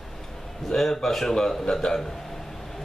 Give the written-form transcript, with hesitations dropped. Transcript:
זה באשר לדג.